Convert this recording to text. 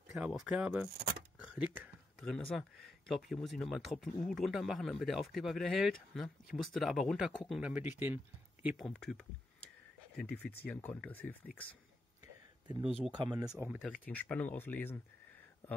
Kerbe auf Kerbe. Klick, drin ist er. Ich glaube, hier muss ich nochmal einen Tropfen Uhu drunter machen, damit der Aufkleber wieder hält. Ne? Ich musste da aber runter gucken, damit ich den EEPROM-Typ identifizieren konnte. Das hilft nichts. Denn nur so kann man es auch mit der richtigen Spannung auslesen.